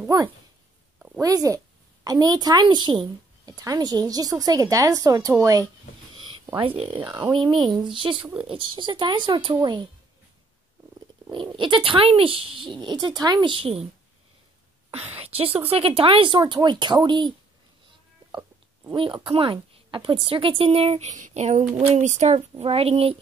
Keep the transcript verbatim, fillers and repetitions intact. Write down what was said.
What? What is it? I made a time machine. A time machine? It just looks like a dinosaur toy. Why is it? What do you mean? It's just, it's just a dinosaur toy. It's a time machine. It's a time machine. It just looks like a dinosaur toy, Cody. We, come on. I put circuits in there, and when we start riding it,